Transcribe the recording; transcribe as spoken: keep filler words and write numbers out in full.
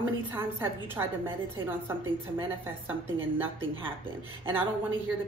How many times have you tried to meditate on something to manifest something and nothing happened? And I don't want to hear the